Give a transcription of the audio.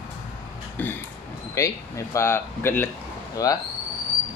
Okay, may pa galat, di ba?